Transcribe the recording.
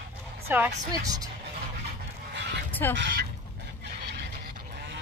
So I switched to